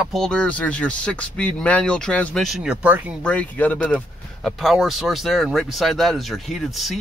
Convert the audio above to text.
Holders, there's your 6-speed manual transmission, your parking brake, you got a bit of a power source there, and right beside that is your heated seat.